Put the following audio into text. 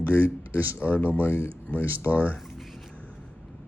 Gate SR na may star.